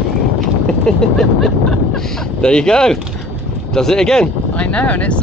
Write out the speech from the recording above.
There you go. Does it again. I know, and it's